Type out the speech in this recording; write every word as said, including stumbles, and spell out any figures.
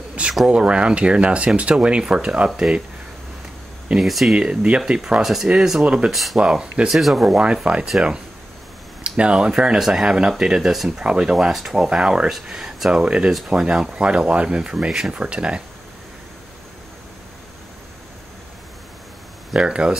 Scroll around here. Now see, I'm still waiting for it to update. And you can see the update process is a little bit slow. This is over Wi-Fi too. Now, in fairness, I haven't updated this in probably the last twelve hours, so it is pulling down quite a lot of information for today. There it goes.